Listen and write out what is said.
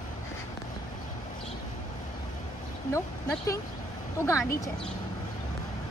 નો, nothing. તું ગાંડી છે.